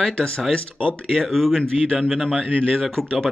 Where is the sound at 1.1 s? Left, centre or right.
Centre.